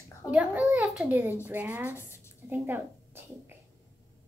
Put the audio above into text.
You don't really have to do the grass. I think that would take.